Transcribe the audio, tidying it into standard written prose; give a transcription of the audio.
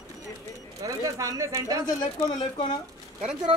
करण sir सामने centre. Karan sir left corner, left corner. Karan sir.